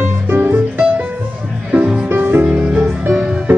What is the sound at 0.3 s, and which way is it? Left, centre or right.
Music, right.